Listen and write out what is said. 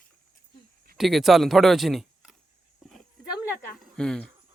ठीक आहे, चालेल, थोड्या वेळची नाही. जमलं का? हम्म.